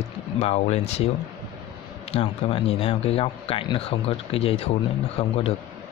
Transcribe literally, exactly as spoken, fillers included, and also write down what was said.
Bầu lên xíu. Không, các bạn nhìn thấy không, cái góc cạnh nó không có cái dây thun ấy, nó không có được.